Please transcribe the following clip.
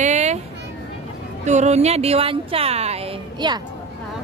Turunnya di Wan Chai. Ya.